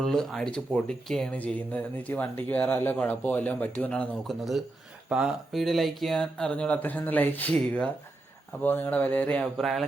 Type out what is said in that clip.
അടിച്ച് പൊടിക്കുകയാണ് ചെയ്യുന്നത്. എന്ന് വെച്ചാൽ വണ്ടിക്ക് വേറെ വല്ല കുഴപ്പമോ വല്ലതും പറ്റുമെന്നാണ് നോക്കുന്നത്. അപ്പോൾ ആ വീഡിയോ ലൈക്ക് ചെയ്യാൻ അറിഞ്ഞൂടാ അത്രയൊന്ന് ലൈക്ക് ചെയ്യുക. അപ്പോൾ നിങ്ങളുടെ വിലയേറിയ അഭിപ്രായങ്ങൾ.